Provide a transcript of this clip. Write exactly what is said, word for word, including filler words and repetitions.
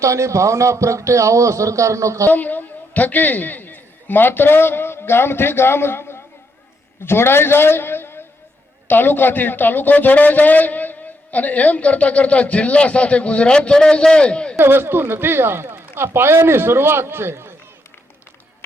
પોતાની ભાવના પ્રગટે આવો સરકારનો કામ થકી માત્ર ગામથી ગામ જોડાઈ જાય, તાલુકાથી તાલુકો જોડાઈ જાય અને એમ કરતા કરતા જિલ્લા સાથે ગુજરાત જોડાઈ જાય. એ વસ્તુ નથી. આ આ પાયાની શરૂઆત છે.